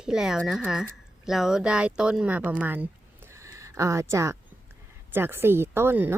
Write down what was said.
ที่แล้วนะคะแล้วได้ต้นมาประมาณ จาก 4 ต้นเนาะ